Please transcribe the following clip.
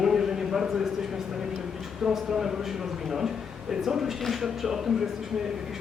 Że nie bardzo jesteśmy w stanie przewidzieć, w którą stronę może się rozwinąć, co oczywiście nie świadczy o tym, że jesteśmy w jakiś